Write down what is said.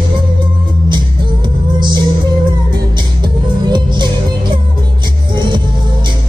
Ooh, I should be running. Ooh, you keep me coming for you.